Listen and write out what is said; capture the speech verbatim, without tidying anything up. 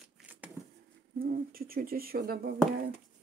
Ну, чуть-чуть еще добавляю.